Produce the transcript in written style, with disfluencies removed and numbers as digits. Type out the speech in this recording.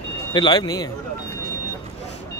नहीं, लाइव नहीं है।